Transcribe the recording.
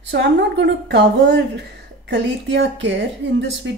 So I'm not going to cover Calathea care in this video.